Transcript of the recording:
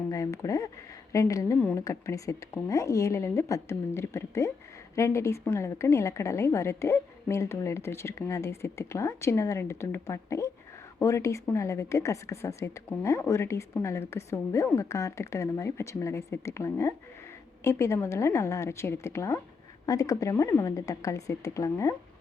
வெங்காயம் கூட 2லேருந்து 3 கட் பண்ணி சேர்த்துக்கோங்க. 7லேருந்து 10 முந்திரி பருப்பு, 2 டீஸ்பூன் அளவுக்கு நிலக்கடலை வறுத்து மேல் தூள் எடுத்து வச்சுருக்கோங்க, அதை சேர்த்துக்கலாம். சின்னதாக 2 துண்டு பட்டை, 1 டீஸ்பூன் அளவுக்கு கசகசா சேர்த்துக்கோங்க. 1 டீஸ்பூன் அளவுக்கு சோம்பு, உங்கள் காரத்துக்கு தகுந்த மாதிரி பச்சை மிளகாய் சேர்த்துக்கலாங்க. இப்போ இதை முதல்ல நல்லா அரைச்சி எடுத்துக்கலாம். அதுக்கப்புறமா நம்ம வந்து தக்காளி சேர்த்துக்கலாங்க.